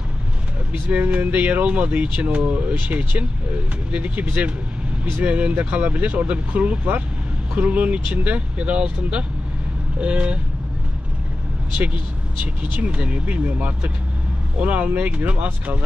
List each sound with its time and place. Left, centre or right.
0.8 s speech: right
12.8 s speech: right